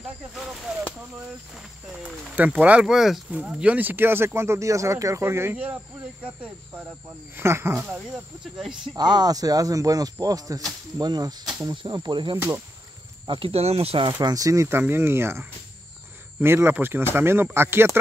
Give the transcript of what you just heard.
Solo es temporal, pues. Yo ni siquiera sé cuántos días se va a quedar Jorge ahí. Para cuando la vida, pucha, ahí sí. Ah, se hacen buenos postes, buenos, ¿cómo se llama? Por ejemplo, aquí tenemos a Francini también y a Mirla, pues que nos están viendo. Aquí atrás.